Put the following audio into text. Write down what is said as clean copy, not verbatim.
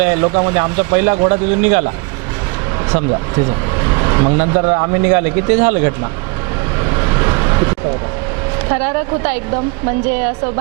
लोकांमध्ये आमचा पहिला घोडा तिथून निघाला समजा तिथून, मग नंतर आम्ही निघाले की ते झालं घटना. थरारक होता एकदम, म्हणजे असं.